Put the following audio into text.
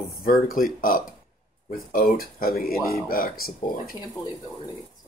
Vertically up without having any back support. I can't believe that we're gonna get.